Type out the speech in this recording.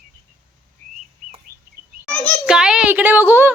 काय आहे इकडे बघू.